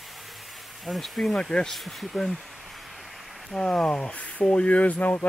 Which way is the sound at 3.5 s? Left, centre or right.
Centre.